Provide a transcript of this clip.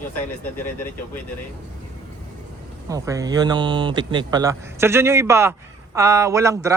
Yung silence na dire-diretso, pwede rin. Okay, yun ang technique pala. Sir John, yung iba, walang drag.